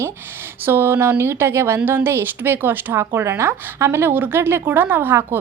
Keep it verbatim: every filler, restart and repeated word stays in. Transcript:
So ನಾವು ನೀಟಾಗಿ ಒಂದೊಂದೇ ಎಷ್ಟು ಬೇಕೋ ಅಷ್ಟು ಹಾಕ್ಕೊಳ್ಳೋಣ. ಆಮೇಲೆ ಹುರ್ಗಡ್ಲೆ ಕೂಡ ನಾವು ಹಾಕೋ.